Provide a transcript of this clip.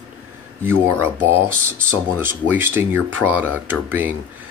You are a boss, someone is wasting your product or being